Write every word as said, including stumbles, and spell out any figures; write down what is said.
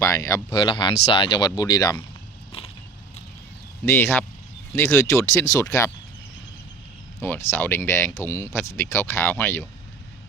ไปอำเภอละหานทรายจังหวัดบุรีรัมย์ นี่ครับ นี่คือจุดสิ้นสุดครับ โอ้เสาแดงๆถุงพลาสติกขาวๆห้อยอยู่